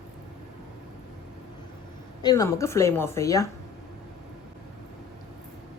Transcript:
ഇനി നമുക്ക് flame off ചെയ്യാം.